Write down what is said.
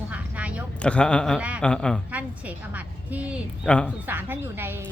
นายก อ่ะครับ คนแรก อ่า ท่านเฉกอมัดที่ อ่า สุสานท่านอยู่ใน